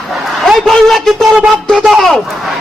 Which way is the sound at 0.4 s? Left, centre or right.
Centre.